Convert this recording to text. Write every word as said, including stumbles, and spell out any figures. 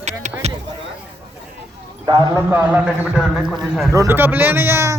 దారిలో కార్లు అడ్డంకి పెట్టారండి కొంచెం సైడ్. రెండు కప్పులేనయ్యా.